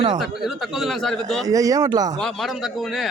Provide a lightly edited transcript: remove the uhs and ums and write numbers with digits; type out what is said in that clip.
తక్కువ సార్. ఏమట్లా? మాడం తక్కువనే.